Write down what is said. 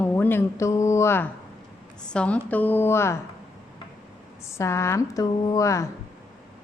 หมูหนึ่งตัว สองตัว สามตัว